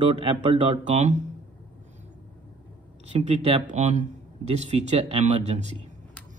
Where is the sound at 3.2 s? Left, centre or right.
Right.